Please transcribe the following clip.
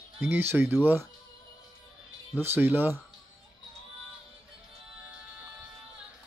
Enge i sawi duh a? Lo sawi la.